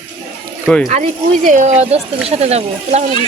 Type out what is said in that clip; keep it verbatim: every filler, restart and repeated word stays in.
কই? আরে ওই যে দোস্তদের সাথে যাবো। পোলাপান।